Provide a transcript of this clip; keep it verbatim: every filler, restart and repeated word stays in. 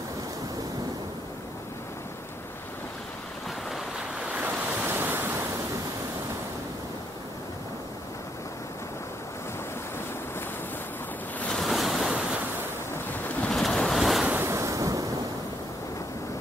(no speech)